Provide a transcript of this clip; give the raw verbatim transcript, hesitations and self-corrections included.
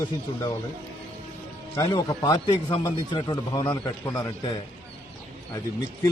సంతోషించి ఉండేవాళ్ళు. కానీ ఒక పార్టీకి సంబంధించినటువంటి భవనాన్ని కట్టుకున్నారంటే అది మిక్కిలి.